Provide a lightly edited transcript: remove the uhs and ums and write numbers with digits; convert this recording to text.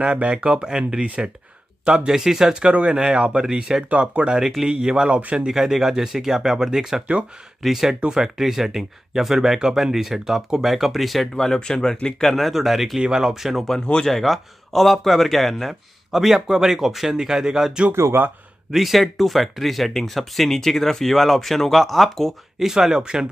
है backup and reset. तो आप जैसे ही सर्च करोगे ना यहाँ पर रीसेट, तो आपको डायरेक्टली ये वाला ऑप्शन दिखाई देगा, जैसे कि आप यहाँ पर देख सकते हो reset to factory setting या फिर backup and reset. तो आपको बैकअप रीसेट वाले ऑप्शन पर क्लिक करना है, तो डायरेक्टली ये वाला ऑप्शन ओपन हो जाएगा। अब आपको यहाँ पर क्या करना है, अभी आपको यहाँ पर एक ऑप्शन दिखाई देगा जो कि होगा reset to factory setting. सबसे नीचे की तरफ ये वाला ऑप्शन होगा, आपको इस वाले ऑप्शन।